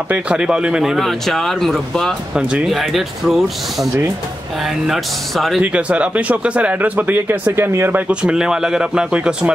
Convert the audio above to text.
पे खारी बावली में नहीं मिलेगी। अचार, मुरब्बा, हाँ जी, डिहाइड्रेटेड फ्रूट्स, हाँ जी, एंड नट्स सारे। ठीक है सर, अपनी शॉप का सर एड्रेस बताइए, कैसे क्या नियर बाय कुछ मिलने वाला अगर अपना कोई कस्टमर।